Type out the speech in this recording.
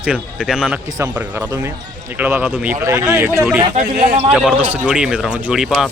असेल तर त्यांना नक्कीच संपर्क करा तुम्ही. इकडे बघा तुम्ही, इकडे ही एक जोडी आहे. जबरदस्त जोडी आहे मित्रांनो. जोडी पहा.